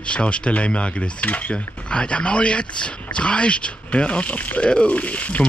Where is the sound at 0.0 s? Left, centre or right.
Left.